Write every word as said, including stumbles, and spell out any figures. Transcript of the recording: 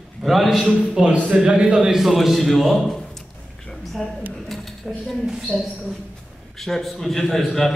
Brali ślub w Polsce. W jakiej to miejscowości było? W kościele w Krzepsku. Krzepsku, gdzie to jest?